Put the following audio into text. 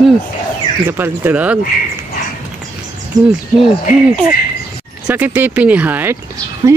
Hindi ka pa rin tulog? Sakit ipin ni Heart? Ay,